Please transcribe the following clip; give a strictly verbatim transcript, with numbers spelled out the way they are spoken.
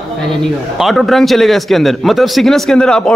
पहले नहीं हो रहा। ऑटो ट्रंक चलेगा इसके अंदर, मतलब सिग्नस के अंदर आप।